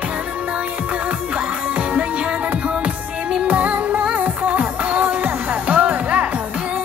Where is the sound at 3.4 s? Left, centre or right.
Right.